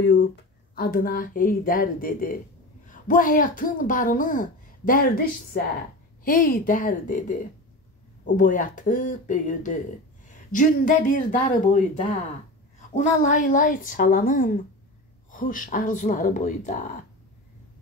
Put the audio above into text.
Qoyub adına Heydər dedi. Bu həyatın barını dərdeşsə Heydər dedi. O boyatıb böyüdü. Gündə bir dar boyda, ona laylay çalanın xoş arzuları boyda.